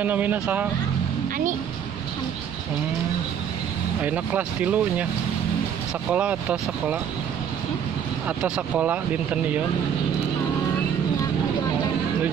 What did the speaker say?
Namina saha? Ani. Ayeuna kelas 3 nya. Sekolah atau sekolah? Atau sekolah dinten ieu?